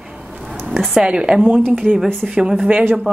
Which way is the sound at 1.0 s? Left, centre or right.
Centre.